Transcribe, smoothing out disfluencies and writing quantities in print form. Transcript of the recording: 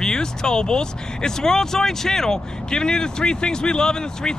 Reviews, Towables. It's the world's only channel giving you the three things we love and the three